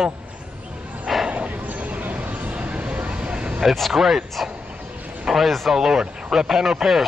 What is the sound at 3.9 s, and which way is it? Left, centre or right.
A man's voice, centre.